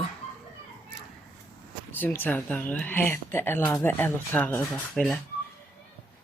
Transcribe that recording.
Üzüm çardağı, həyətdə əlavə əl otağı bax belə.